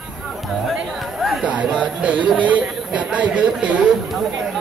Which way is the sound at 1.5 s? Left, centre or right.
Right.